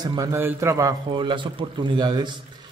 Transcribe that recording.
Semana del trabajo, las oportunidades.